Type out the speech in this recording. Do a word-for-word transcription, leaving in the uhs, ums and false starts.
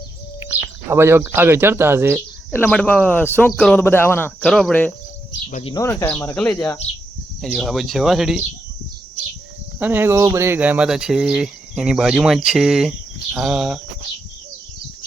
આ બાજુ આગળ ચડતા હશે, એટલા માટે શોખ કરવો તો બધા આવવાના કરવા પડે, બાકી ન રખાય અમારા કલેજા. એ જો આ બાજુ છે વાસળી અને ગોબરે ગાય માતા છે, એની બાજુમાં જ છે. હા.